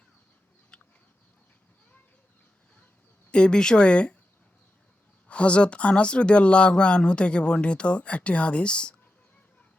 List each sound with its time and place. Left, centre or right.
0.7 s a sound: centre
3.3 s speech: centre
5.3 s speech: centre